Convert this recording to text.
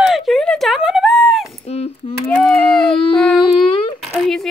You're gonna adopt one of us? Mm-hmm. Yay! Oh, he's the